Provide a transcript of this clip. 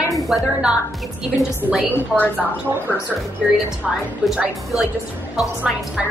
Whether or not it's even just laying horizontal for a certain period of time, which I feel like just helps my entire